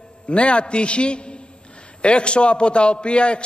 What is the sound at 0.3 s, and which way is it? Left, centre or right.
A man's voice, left.